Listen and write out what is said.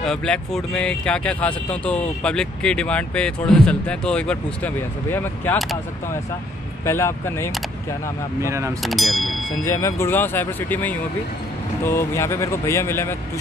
Black food में क्या क्या खा सकता हूँ, तो पब्लिक की डिमांड पे थोड़ा सा चलते हैं। तो एक बार पूछते हैं भैया से, भैया मैं क्या खा सकता हूँ ऐसा? पहले आपका नेम क्या नाम है आपका? मेरा नाम संजय भैया। संजय, मैं गुड़गांव साइबर सिटी में ही हूँ अभी। तो यहाँ पे मेरे को भैया मिले, मैं।